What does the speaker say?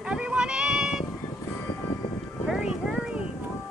Everyone in! Hurry, hurry!